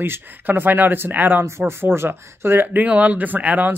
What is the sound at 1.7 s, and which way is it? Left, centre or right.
Speech, right.